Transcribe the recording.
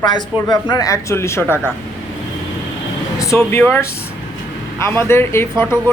Price পড়বে আপনার 4100 টাকা। সো ভিউয়ার্স, আমাদের এই ফটোগুলো।